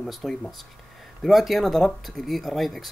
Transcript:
Mastoid muscle. دلوقتي أنا ضربت الايه؟ ال right.